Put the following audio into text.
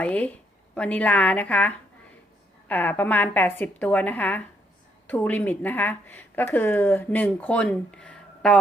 วานิลานะคะ ประมาณ 80 ตัวนะคะ two limit นะคะ ก็คือ 1 คนต่อ